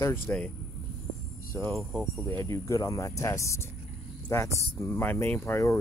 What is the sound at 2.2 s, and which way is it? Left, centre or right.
Speech, centre.